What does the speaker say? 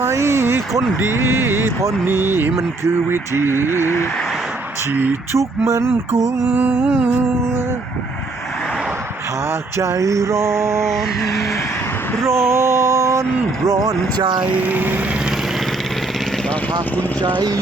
คนดีเพราะนี่มันคือวิธี ที่ทุกข์มันกลัว หากใจร้อน ร้อนร้อนใจ ถ้าหากคุณใจ